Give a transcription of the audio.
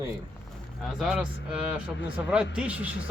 А зараз, щоб не соврати, 1600.